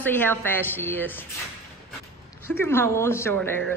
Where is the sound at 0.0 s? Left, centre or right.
Centre.